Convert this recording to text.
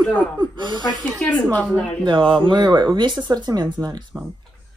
Да, мы почти все рынки знали. Да, мы весь ассортимент знали с мамой.